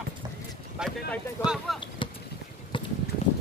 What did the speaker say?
5-9, 5-9, sorry.